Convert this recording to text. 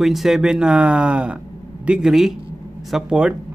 0.7 na degree sa port.